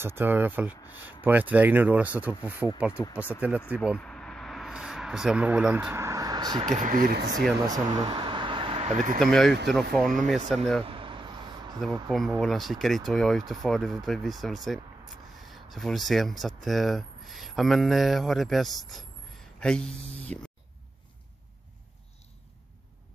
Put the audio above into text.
Så att jag är i alla fall på rätt väg nu då, så jag tror på fotboll alltihopa, så att det lät ju bra. Får se om Roland kikar förbi lite senare sen då. Jag vet inte om jag är ute och far någon mer sen. Så det var på om Roland kikar dit och jag är ute och far, det visar väl sig. Så får vi se. Så att, ja men ha det bäst. Hej!